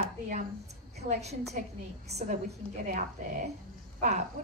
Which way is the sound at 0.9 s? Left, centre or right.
Right.